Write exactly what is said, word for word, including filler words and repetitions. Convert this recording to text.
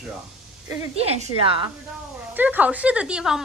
是啊，这是电视啊，不知道啊。这是考试的地方吗？